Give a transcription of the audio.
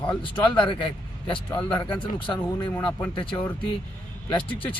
स्टॉलधारक आहेत, त्या स्टॉलधारकांचं नुकसान होऊ नये म्हणून आपण त्याच्यावरती प्लॅस्टिकचे.